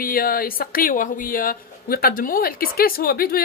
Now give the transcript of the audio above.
ويسقيوه ويقدموه. الكسكاس هو بيدو.